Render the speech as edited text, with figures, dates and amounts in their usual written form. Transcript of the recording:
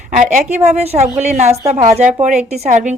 আর একইভাবে সবগুলি নাস্তা ভাজার পর একটি সার্ভিং